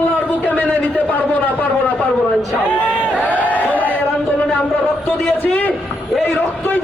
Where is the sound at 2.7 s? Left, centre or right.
Left.